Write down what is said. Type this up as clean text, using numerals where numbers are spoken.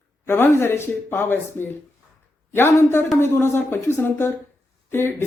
प्रभावी झाल्याचे पाहावयास मिळेल. यानंतर मे 2025 नंतर ते.